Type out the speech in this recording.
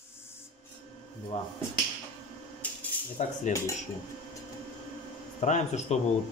Два. Итак, следующее. Стараемся, чтобы